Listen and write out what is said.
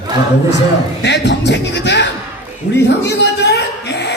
아, 여보세요. 내 동생이거든. 우리 형이거든. 예.